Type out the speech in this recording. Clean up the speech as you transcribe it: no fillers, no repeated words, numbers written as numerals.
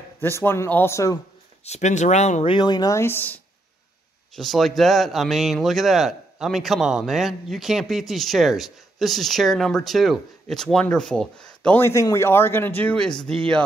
This one also spins around really nice. Just like that. I mean, look at that. I mean, come on, man. You can't beat these chairs. This is chair number 2. It's wonderful. The only thing we are going to do is the